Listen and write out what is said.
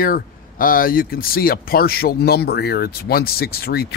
Here, you can see a partial number here. It's 1633.